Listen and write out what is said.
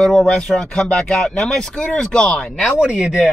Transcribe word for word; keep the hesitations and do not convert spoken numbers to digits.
Go to a restaurant, come back out. Now my scooter's gone. Now what do you do?